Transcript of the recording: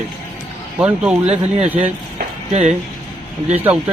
પરંતુ ઉલ્લેખનીય છે કે દેશના ઉત્તર